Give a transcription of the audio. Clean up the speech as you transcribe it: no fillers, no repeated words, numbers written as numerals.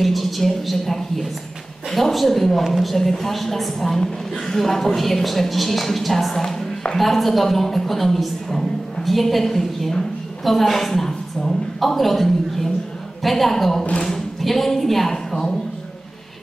Twierdzicie, że tak jest. Dobrze byłoby, żeby każda z pań była po pierwsze w dzisiejszych czasach bardzo dobrą ekonomistką, dietetykiem, towaroznawcą, ogrodnikiem, pedagogiem, pielęgniarką.